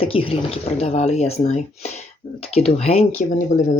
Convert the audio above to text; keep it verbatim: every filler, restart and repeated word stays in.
Такі грінки продавали, я знаю. Такі довгенькі, вони були.